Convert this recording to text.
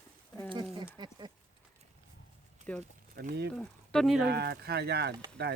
เออ เดี๋ยว อันนี้ ต้นนี้เรา ยาฆ่าหญ้าได้